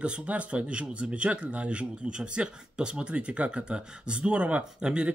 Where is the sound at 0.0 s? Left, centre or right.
Right.